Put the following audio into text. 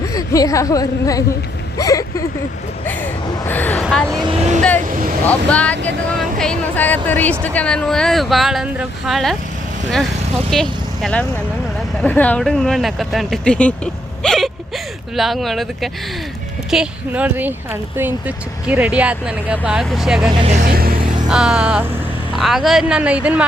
ಯಾವ ನಾಯಿ ಅಲ್ಲಿಂದ ಒಬ್ಬ ಆಕೆ ತಗೊಂಡ್ ಕೈ ನೋಸಾಗತ್ತವ್ರಿ ಇಷ್ಟಕ್ಕೆ. ನಾನು ಭಾಳ ಅಂದ್ರೆ ಭಾಳ. ಓಕೆ, ಎಲ್ಲರೂ ನನ್ನ ನೋಡತ್ತಾರ. ಹುಡುಗ ನೋಡಿ ನಕ್ಕೋತ ಹೊಂಟೈತಿ ವ್ಲಾಗ್ ಮಾಡೋದಕ್ಕೆ. ಓಕೆ, ನೋಡ್ರಿ, ಅಂತೂ ಇಂತೂ ಚುಕ್ಕಿ ರೆಡಿ ಆತು. ನನಗೆ ಭಾಳ ಖುಷಿ ಆಗಾಕತೈತಿ. ಆಗ ನಾನು ಇದನ್ನು.